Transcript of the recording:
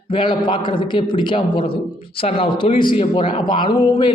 வேலை பார்க்குறதுக்கே பிடிக்காமல் போகிறது. சார் நான் ஒரு தொழில் செய்ய போகிறேன், அப்போ அனுபவமே.